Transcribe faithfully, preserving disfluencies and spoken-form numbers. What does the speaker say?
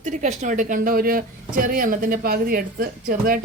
ഒത്തിരി കഷ്ണം എടുക്കണ്ട, ഒരു ചെറിയ എണ്ണത്തിന്റെ പകുതി എടുത്ത് ചെറുതായിട്ട്.